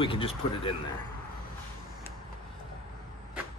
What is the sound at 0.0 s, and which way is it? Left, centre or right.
Speech, centre.